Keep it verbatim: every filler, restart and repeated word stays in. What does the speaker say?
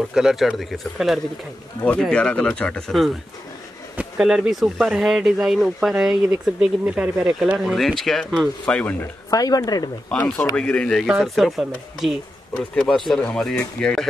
और colour chart देखिए sir, colour भी दिखाएंगे। बहुत ही प्यारा कलर चार्ट है सर इसमें। कलर भी सुपर है, डिजाइन ऊपर है। ये देख सकते हैं कितने प्यारे प्यारे कलर हैं। रेंज क्या है? Five hundred. Five hundred में पाँच सौ रुपए की रेंज आएगी सर सिर्फ में जी। और उसके बाद सर हमारी एक ये।